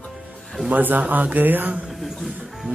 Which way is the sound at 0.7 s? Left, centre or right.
Right.